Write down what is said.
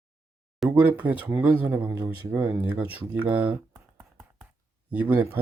요 그래프의 점근선의 방정식은 얘가 주기가 2분의